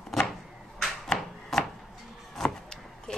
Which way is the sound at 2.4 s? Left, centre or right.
Centre.